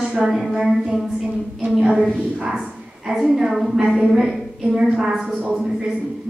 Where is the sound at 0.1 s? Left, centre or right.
Centre.